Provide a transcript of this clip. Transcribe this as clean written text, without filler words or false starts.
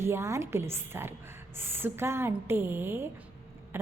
అని పిలుస్తారు. సుఖ అంటే.